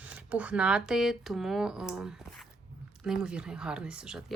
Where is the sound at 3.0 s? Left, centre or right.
Centre.